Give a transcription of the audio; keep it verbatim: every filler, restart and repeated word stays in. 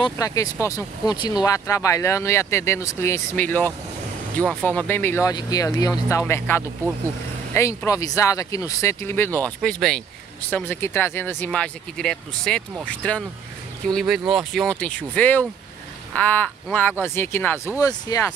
Para que eles possam continuar trabalhando e atendendo os clientes melhor, de uma forma bem melhor do que ali onde está o mercado público é improvisado aqui no centro de Limoeiro do Norte. Pois bem, estamos aqui trazendo as imagens aqui direto do centro, mostrando que o Limoeiro do Norte ontem choveu, há uma águazinha aqui nas ruas e a